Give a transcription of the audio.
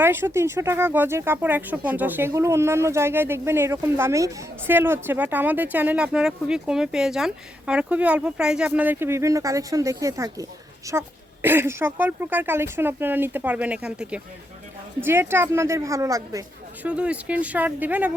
250-300 টাকা গজের কাপড় 150। এগুলো অন্যান্য জায়গায় দেখবেন এরকম দামেই সেল হচ্ছে, বাট আমাদের চ্যানেলে আপনারা খুবই কমে পেয়ে যান। আমরা খুবই অল্প প্রাইজে আপনাদেরকে বিভিন্ন কালেকশন দেখিয়ে থাকি। সকল প্রকার কালেকশন আপনারা নিতে পারবেন এখান থেকে, যেটা আপনাদের ভালো লাগবে শুধু স্ক্রিনশট দিবেন এবং।